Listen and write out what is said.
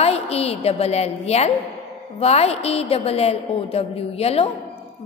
Y-E-L-L yell, Y-E-L-L-O-W yellow.